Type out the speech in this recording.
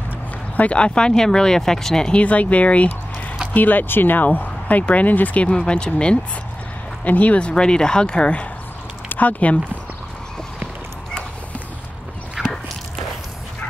Like, I find him really affectionate. He's like very, he lets you know. Like Brandon just gave him a bunch of mints and he was ready to hug her. Hug him.